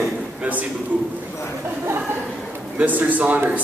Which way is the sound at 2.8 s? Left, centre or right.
Right.